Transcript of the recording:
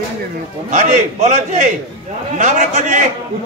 हाँ जी, बोलो जी, नाम रखो जी।